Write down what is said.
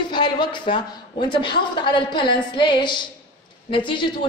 هاي الوقفة وانت محافظ على ال balance. ليش؟ نتيجة.